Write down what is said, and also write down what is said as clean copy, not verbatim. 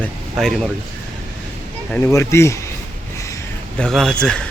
पायरी मार्ग आणि वरती ढगाचं.